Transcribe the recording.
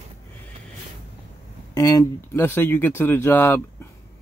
And let's say you get to the job.